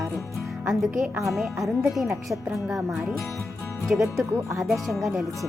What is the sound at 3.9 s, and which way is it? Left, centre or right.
Speech, right.